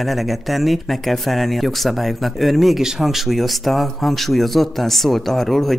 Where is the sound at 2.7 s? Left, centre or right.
Centre.